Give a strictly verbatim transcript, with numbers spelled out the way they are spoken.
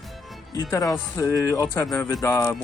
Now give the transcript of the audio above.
I teraz y, ocenę wyda.